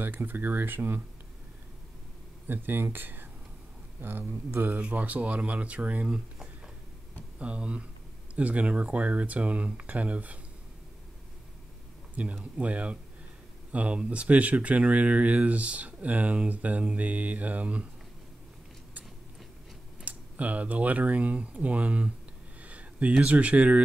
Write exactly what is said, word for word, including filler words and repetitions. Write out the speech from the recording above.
That configuration, I think um, the voxel automata terrain um, is gonna require its own kind of, you know, layout. Um, the spaceship generator is, and then the um, uh, the lettering one, the user shader.